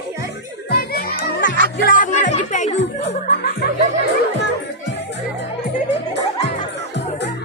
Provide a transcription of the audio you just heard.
Nak gelam di pegu.